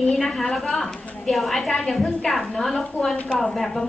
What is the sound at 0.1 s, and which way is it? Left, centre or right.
A woman's voice, centre.